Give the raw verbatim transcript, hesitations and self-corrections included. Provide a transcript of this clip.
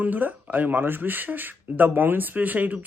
বন্ধুরা, আমি মানস বিশ্বাস, the Bong inspiration YouTube.